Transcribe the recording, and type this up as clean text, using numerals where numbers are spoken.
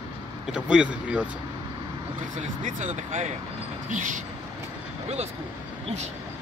Это вырезать придется. Укрзалізниця надихає на двіж. На вилазку Луж.